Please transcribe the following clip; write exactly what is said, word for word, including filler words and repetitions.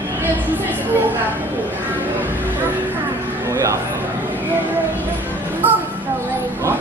그냥 줄 서 있을 테니까. 어, 왜 아파? 어?